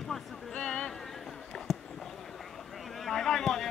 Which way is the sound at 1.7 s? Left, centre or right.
Centre.